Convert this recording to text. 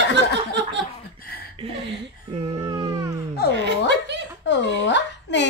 Ủa, ủa, nè.